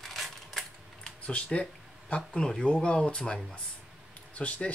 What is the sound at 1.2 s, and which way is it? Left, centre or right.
Speech, left.